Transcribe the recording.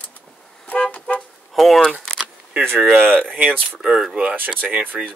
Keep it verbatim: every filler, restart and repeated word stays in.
Horn. Here's your uh, hands, or well, I shouldn't say hand freeze.